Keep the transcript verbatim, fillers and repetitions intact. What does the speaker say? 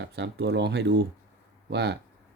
จับสามตัวลองให้ดู ว่า